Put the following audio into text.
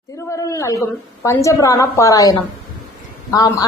திருவருள் நல்கும் பஞ்சபுராண பாராயணம். நாம்.